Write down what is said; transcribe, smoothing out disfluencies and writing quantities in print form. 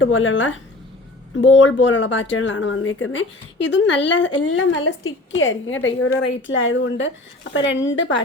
പോലുള്ള ബോൾ പോലുള്ള പാറ്റേണിലാണ് വന്നേക്കുന്നത്. ഇതും എല്ലാം നല്ല സ്റ്റിക്കി ആയിരിക്കും കേട്ടോ ഈ ഒരു റേറ്റിലായതുകൊണ്ട്. അപ്പോൾ രണ്ട്.